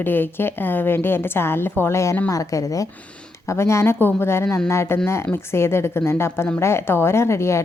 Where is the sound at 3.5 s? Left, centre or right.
Left.